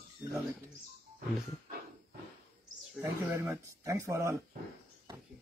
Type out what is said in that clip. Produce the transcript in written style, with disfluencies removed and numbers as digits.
We love it. Wonderful. Thank you very much. Thanks for all.